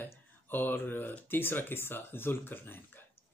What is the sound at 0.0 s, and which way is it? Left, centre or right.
Speech, left.